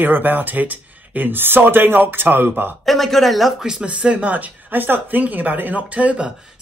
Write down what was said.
Hear about it in sodding October. Oh my God, I love Christmas so much. I start thinking about it in October.